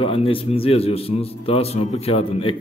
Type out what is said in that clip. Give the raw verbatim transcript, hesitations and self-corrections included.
Anne isminizi yazıyorsunuz. Daha sonra bu kağıdın